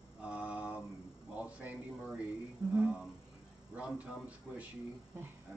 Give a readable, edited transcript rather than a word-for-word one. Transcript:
Well, Sandy Marie, Rum Tum Squishy, and